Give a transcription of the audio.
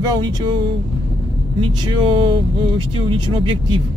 Aveau niciun obiectiv.